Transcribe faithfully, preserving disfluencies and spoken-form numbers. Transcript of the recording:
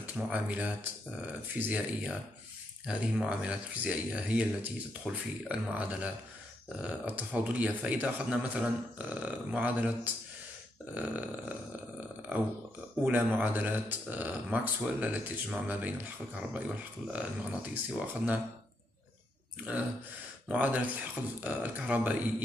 معاملات فيزيائية. هذه المعاملات الفيزيائية هي التي تدخل في المعادلة التفاضلية. فإذا أخذنا مثلا معادلة أو أولى معادلات ماكسويل التي تجمع ما بين الحقل الكهربائي والحقل المغناطيسي، وأخذنا معادلة الحقل الكهربائي.